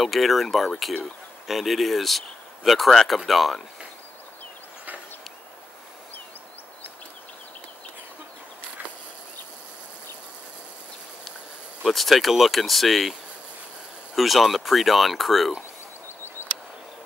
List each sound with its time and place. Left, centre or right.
0.0 s speech: centre
11.8 s speech: centre
14.1 s speech: centre
16.4 s a sound: left